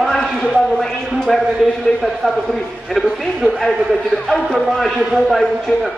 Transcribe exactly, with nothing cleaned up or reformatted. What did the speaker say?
Marges, omdat we maar één groep hebben in deze leeftijdscategorie. En dat betekent ook eigenlijk dat je er elke marge vol bij moet zitten.